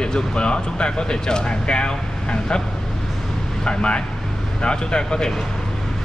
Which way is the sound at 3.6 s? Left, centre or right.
Left.